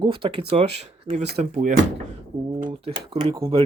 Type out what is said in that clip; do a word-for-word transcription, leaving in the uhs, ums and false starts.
Takie coś nie występuje u tych królików.